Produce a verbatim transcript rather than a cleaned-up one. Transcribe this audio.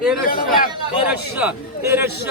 তেরোশো তেরোশো তেরোশো।